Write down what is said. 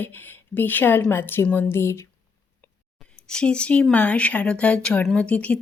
বিশাল মাতৃমন্দির। শ্রী শ্রী মা শারদার জন্মতিথি।